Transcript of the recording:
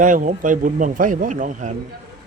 ได้ผมไปบุญบั้งไฟบ่หนองหาน